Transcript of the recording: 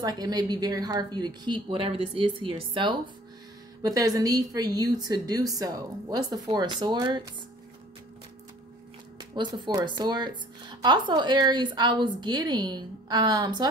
Like it may be very hard for you to keep whatever this is to yourself, but there's a need for you to do so. What's the Four of Swords? What's the Four of Swords? Also, Aries, I was getting, so I